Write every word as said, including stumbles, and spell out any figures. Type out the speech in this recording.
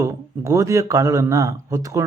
ಗೋಧಿಯ ಕಾಳುಗಳನ್ನು ಹೊತ್ಕೊಂಡು.